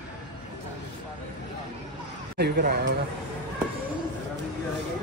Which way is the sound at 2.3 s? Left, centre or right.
Right.